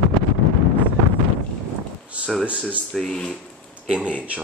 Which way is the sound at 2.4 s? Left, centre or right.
Right.